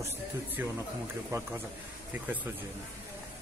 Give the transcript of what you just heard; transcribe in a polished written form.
Prostituzione o comunque qualcosa di questo genere.